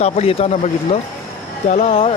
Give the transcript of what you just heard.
आपण येताना बघितलं त्याला.